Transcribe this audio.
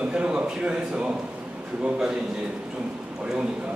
회로가 필요해서 그것까지 이제 좀 어려우니까.